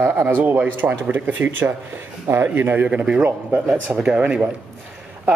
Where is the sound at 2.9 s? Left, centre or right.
Centre.